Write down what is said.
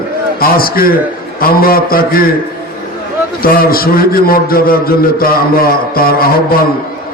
আজকে আমরা তাকে তার শহীদি মর্যাদার জন্য আমরা তার আহ্বান।